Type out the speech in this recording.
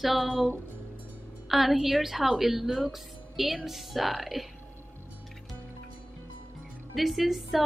So, and here's how it looks inside. This is